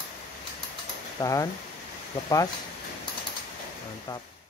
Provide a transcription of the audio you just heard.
Tahan, lepas. Mantap.